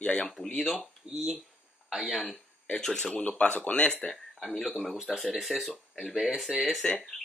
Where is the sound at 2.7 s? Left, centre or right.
Centre.